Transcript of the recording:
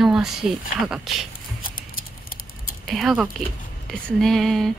の足はがき、絵はがきですね。